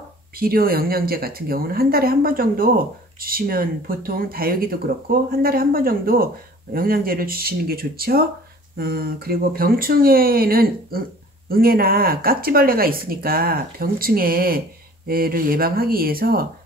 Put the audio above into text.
비료 영양제 같은 경우는 한 달에 한 번 정도 주시면, 보통 다육이도 그렇고 한 달에 한 번 정도 영양제를 주시는 게 좋죠. 그리고 병충해는 응애나 깍지벌레가 있으니까 병충해를 예방하기 위해서.